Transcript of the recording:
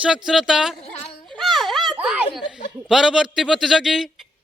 দর্শক শ্রোতা, পরবর্তী প্রতিযোগী।